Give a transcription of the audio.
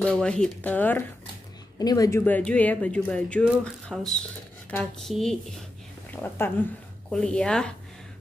Bawa heater. Ini baju-baju ya, baju-baju, kaos kaki, peralatan kuliah.